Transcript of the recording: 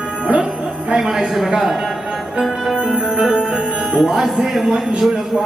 म्हणून काय म्हणायचं बघा, वाजे मंजुळ.